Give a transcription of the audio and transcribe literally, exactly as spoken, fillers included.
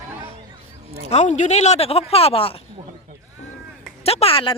เอาอยู่ในรถอะของพ่อบ่ จักบาทละ